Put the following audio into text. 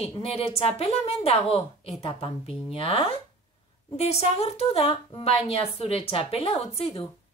Nere txapela hemen dago, eta panpina? Desagertu da, baina zure txapela utzi du.